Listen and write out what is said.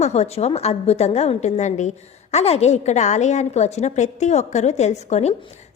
మహోత్సవం అద్భుతంగా ఉంటుందండి. అలాగే ఇక్కడ ఆలయానికి వచ్చిన ప్రతి ఒక్కరూ తెలుసుకొని.